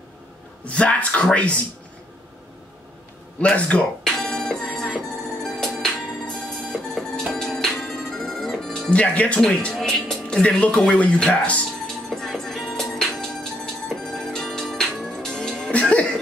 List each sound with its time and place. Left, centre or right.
0.7 s speech: centre
3.3 s speech: left
4.0 s music: centre
8.9 s speech: left
9.8 s music: centre
10.4 s speech: centre
12.1 s music: centre
15.7 s music: left